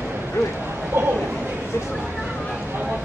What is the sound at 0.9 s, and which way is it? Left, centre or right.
Chatter, right.